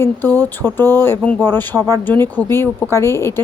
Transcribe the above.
কিন্তু ছোট এবং বড় সবার জন্য খুবই উপকারী। এটা।